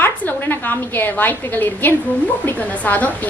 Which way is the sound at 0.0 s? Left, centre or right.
Left.